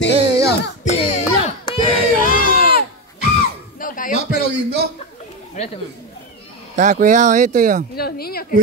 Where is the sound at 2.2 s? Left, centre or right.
Left.